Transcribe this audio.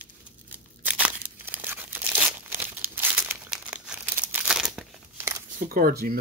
What cards are you